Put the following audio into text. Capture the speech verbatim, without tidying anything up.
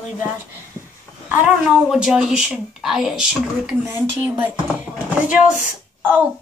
Really bad. I don't know what gel you should I should recommend to you, but this gel's oh.